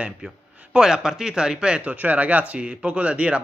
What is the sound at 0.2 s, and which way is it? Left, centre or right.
Speech, right.